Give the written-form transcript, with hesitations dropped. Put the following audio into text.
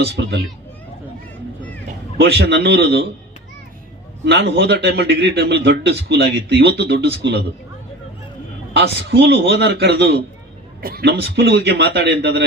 ಶ್ರೀನಿವಾಸಪುರದಲ್ಲಿ. ಬಹುಶಃ ನನ್ನೂರದು. ನಾನು ಹೋದ ಟೈಮಲ್ಲಿ, ಡಿಗ್ರಿ ಟೈಮಲ್ಲಿ ದೊಡ್ಡ ಸ್ಕೂಲ್ ಆಗಿತ್ತು. ಇವತ್ತು ದೊಡ್ಡ ಸ್ಕೂಲ್ ಅದು. ಆ ಸ್ಕೂಲ್ ಓನರ್ ಕರೆದು ನಮ್ಮ ಸ್ಕೂಲ್ ಬಗ್ಗೆ ಮಾತಾಡಿ ಅಂತಂದ್ರೆ.